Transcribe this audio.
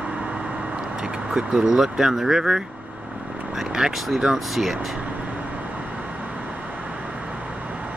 Take a quick little look down the river. I actually don't see it.